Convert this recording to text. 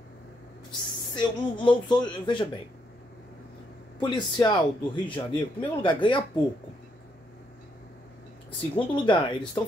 Eu não sou. Veja bem. Policial do Rio de Janeiro, em primeiro lugar, ganha pouco. Segundo lugar, eles estão